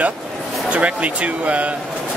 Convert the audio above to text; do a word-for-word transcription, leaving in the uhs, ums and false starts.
Up directly to uh,